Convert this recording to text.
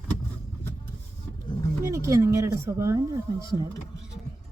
ഇങ്ങനെയൊക്കെയാണ് നിങ്ങളുടെ സ്വഭാവം മനുഷ്യനാണ്.